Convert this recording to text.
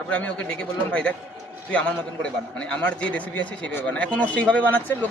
তারপরে আমি ওকে ডেকে বললাম, ভাই দেখ, তুই আমার মতন করে বানা, মানে আমার যে রেসিপি আছে সেইভাবে বানা। এখন ও সেইভাবে বানাচ্ছে, লোক।